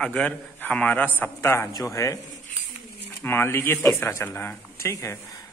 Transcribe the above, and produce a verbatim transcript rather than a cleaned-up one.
अगर हमारा सप्ताह जो है मान लीजिए तीसरा चल रहा है, ठीक है।